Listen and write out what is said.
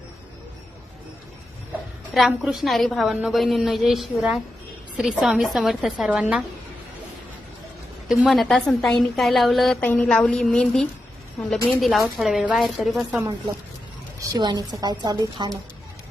रामकृष्ण हरी भावांनो, बहिणींनो, जय शिवराय, श्री स्वामी समर्थ सर्वांना. तुम्ही म्हणत असून ताईनी काय लावलं? ताईनी लावली मेहंदी. म्हणलं मेहंदी लावा, थोडा वेळ बाहेर तरी बसा म्हटलं. शिवानीचं काय चालू आहे खाणं?